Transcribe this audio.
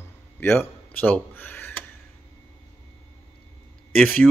Yep. So if you